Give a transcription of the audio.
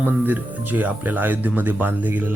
मंदिर जे आपल्याला अयोध्येमध्ये बांधले गेलेलं.